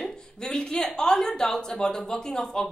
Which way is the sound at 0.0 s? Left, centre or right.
Centre.